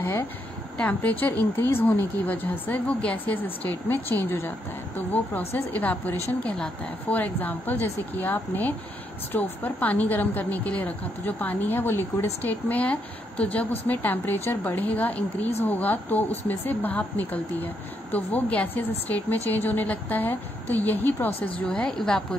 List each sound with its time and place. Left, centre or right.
0.7 s a woman's voice: centre
21.6 s a woman's voice: centre